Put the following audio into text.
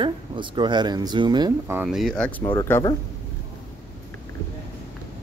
Let's go ahead and zoom in on the XMotor cover.